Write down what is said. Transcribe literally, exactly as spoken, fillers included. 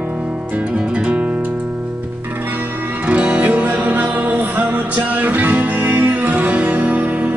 You'll never know how much I really love you.